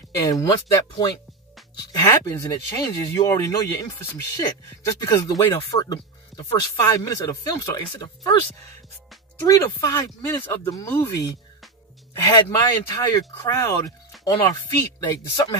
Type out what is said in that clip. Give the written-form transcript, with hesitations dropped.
And once that point happens and it changes, you already know you're in for some shit. Just because of the way the first 5 minutes of the film started. Like I said, the first 3 to 5 minutes of the movie had my entire crowd on our feet. Like, something